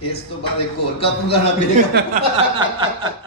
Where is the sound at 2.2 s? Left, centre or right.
Centre.